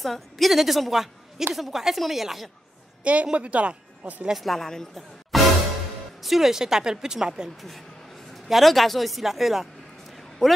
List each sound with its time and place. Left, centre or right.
0.0 s a woman's voice: centre
3.0 s a woman's voice: right
4.3 s a woman's voice: centre
5.3 s music: centre
6.2 s a woman's voice: centre
8.5 s a woman's voice: centre